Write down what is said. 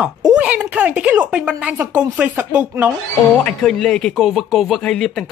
អូយហើយមិនឃើញតែគេលក់ពេញបណ្ដាញសង្គម Facebook នោះអូអញឃើញលេគេគោវឹកគោវឹកហើយលៀបទាំង។